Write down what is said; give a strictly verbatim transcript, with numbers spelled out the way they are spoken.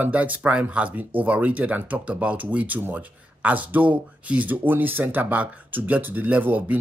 Van Dijk's prime has been overrated and talked about way too much, as though he's the only centre-back to get to the level of being